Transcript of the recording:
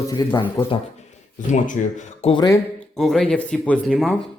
Лідбенко, отак, змочую. Коври я всі познімав.